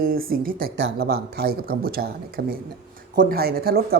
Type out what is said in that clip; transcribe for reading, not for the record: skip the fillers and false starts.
สิ่งที่แตกต่างระหว่างไทยกับกัมพูชาเนี่ยเขมรเนี่ยคนไทยเนี่ยถ้ารถกระ